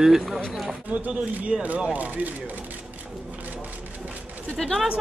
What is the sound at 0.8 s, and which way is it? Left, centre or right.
Speech, right.